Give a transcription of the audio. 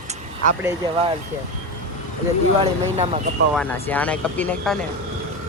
આપણે જે વાળ છે એટલે દિવાળી મહિનામાં કપાવવાના છે, આને કપી નાખ્યા ને.